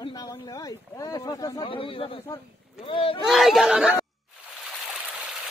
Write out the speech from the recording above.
এই গেল।